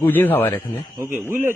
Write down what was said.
ကိုယ်ချင်းစာပါတယ်ခင်ဗျာ။ ဟုတ်ကဲ့ဝိလက်။